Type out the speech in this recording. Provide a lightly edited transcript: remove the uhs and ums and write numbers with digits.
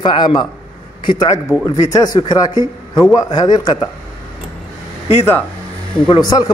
عامة كي تعقبوا ال vitesse وكراكي هو هذه القطع. إذا نقولوا وصلكم.